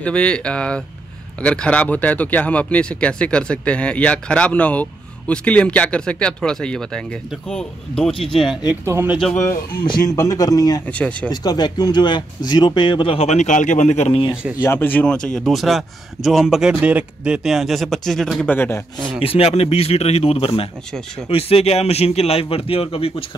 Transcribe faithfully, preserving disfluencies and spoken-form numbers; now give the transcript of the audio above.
वे अगर ख़राब होता है तो क्या हम अपने से कैसे कर सकते हैं, या ख़राब ना हो उसके लिए हम क्या कर सकते हैं, आप थोड़ा सा ये बताएंगे। देखो दो चीज़ें हैं, एक तो हमने जब मशीन बंद करनी है, अच्छा अच्छा, इसका वैक्यूम जो है जीरो पे, मतलब हवा निकाल के बंद करनी है, अच्छा, अच्छा। यहाँ पे जीरो होना चाहिए। दूसरा जो हम बकेट दे रख देते हैं, जैसे पच्चीस लीटर की बकेट है, इसमें आपने बीस लीटर ही दूध भरना है। अच्छा अच्छा। तो इससे क्या है, मशीन की लाइफ बढ़ती है और कभी कुछ।